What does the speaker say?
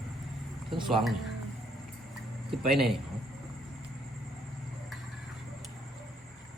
ทั้งสองนี่ ขึ้นไปไหนนี่